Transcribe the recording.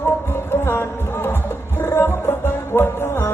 มีครัน รับประกันผลงา